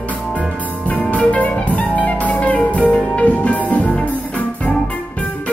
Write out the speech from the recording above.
(no speech)